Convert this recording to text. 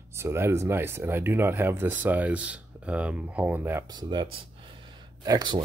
So that is nice. And I do not have this size Holland Knapp, so that's excellent.